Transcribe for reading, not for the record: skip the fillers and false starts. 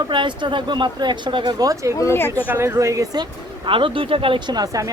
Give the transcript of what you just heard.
প্রাইসটা থাকবে মাত্র 100 টাকা গজ। এগুলো দুইটা কালার রয়ে গেছে, আরো দুইটা কালেকশন আছে। আমি।